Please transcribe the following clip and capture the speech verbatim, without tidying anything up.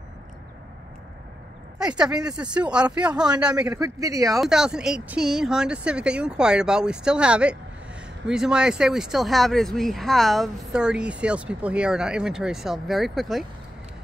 Hi Stephanie, this is Sue, AutoField Honda. I'm making a quick video. two thousand eighteen Honda Civic that you inquired about. We still have it. The reason why I say we still have it is we have thirty salespeople here and our inventory sells very quickly.